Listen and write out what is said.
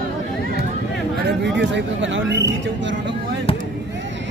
अरे वीडियो सही तो बनाओ, नीचे करो ना मोबाइल।